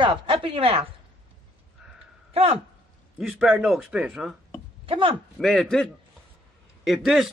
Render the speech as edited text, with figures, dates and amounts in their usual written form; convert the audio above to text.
Off. Open your mouth. Come on. You spare no expense, huh? Come on. Man, if this